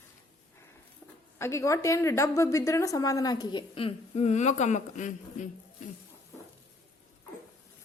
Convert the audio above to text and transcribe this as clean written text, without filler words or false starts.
ಆಕಿಗೆ ಒಟ್ಟು ಏನ್ರಿ ಡಬ್ಬ ಬಿದ್ರೇನು ಸಮಾಧಾನ ಆಕಿಗೆ. ಹ್ಞೂ ಹ್ಞೂ ಮಕ್ಕ ಮಕ್ಕ. ಹ್ಞೂ ಹ್ಞೂ ಹ್ಞೂ.